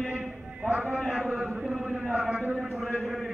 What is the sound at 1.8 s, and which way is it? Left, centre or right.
Speech, right.